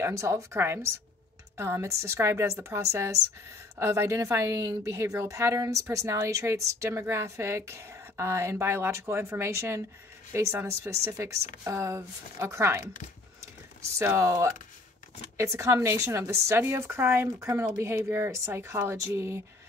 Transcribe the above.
Unsolved crimes. It's described as the process of identifying behavioral patterns, personality traits, demographic, and biological information based on the specifics of a crime. So it's a combination of the study of crime, criminal behavior, psychology,